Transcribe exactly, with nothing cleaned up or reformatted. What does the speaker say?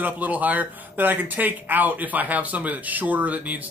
Up a little higher that I can take out if I have somebody that's shorter that needs.